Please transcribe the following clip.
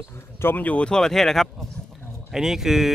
จมอยู่ทั่วประเทศเลยครับ อันนี้คือ